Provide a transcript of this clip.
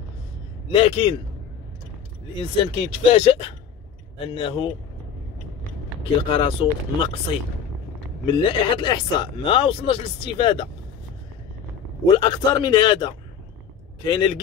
لكن الإنسان كيتفاجئ انه كيلقى راسو مقصي من لائحة الإحصاء، ما وصلناش للاستفادة. والأكثر من هذا كاين.